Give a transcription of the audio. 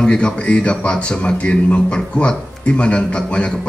GKPI dapat semakin memperkuat iman dan takwanya kepada